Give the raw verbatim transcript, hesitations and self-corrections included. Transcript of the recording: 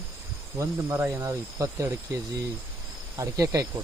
ಒಂದು ಮರ ಏನಾದ್ರು ಇಪ್ಪತ್ತೆರಡು ಕೆ ಜಿ ಅಡಿಕೆಕಾಯಿ ಕೊಟ್ಟರೆ.